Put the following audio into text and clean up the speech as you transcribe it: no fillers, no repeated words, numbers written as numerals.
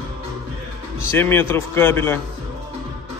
7 метров кабеля.